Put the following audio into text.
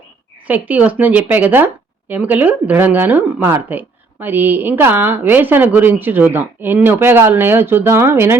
శక్తి వస్తుందని చెప్పే కదా, ఎముకలు దృఢంగాను మారుతాయి. మరి ఇంకా వేరుశనగ గురించి చూద్దాం, ఎన్ని ఉపయోగాలు ఉన్నాయో చూద్దాం, వినండి.